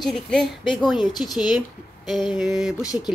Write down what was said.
Öncelikle begonya çiçeği bu şekilde.